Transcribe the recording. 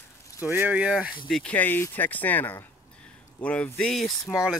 Storeria dekayi texana, one of the smallest